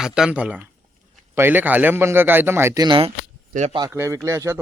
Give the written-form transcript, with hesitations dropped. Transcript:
हातान फला पहिले खाल्या पण का काय तर माहिती ना, त्याच्या पाकल्या बिकल्या अशा.